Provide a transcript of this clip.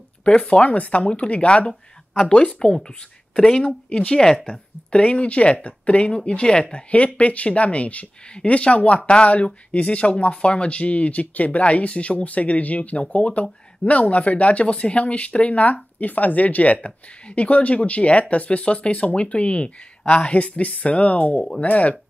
Performance está muito ligado a dois pontos: treino e dieta. Treino e dieta, treino e dieta, repetidamente. Existe algum atalho? Existe alguma forma de quebrar isso? Existe algum segredinho que não contam? Não, na verdade é você realmente treinar e fazer dieta. E quando eu digo dieta, as pessoas pensam muito em a restrição, né?